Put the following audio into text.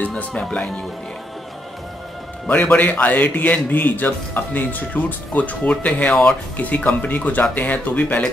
Business में apply नहीं होती है। बड़े बड़े IITian भी जब अपने इंस्टीट्यूट्स को छोड़ते हैं और किसी कंपनी को जाते हैं तो भी पहले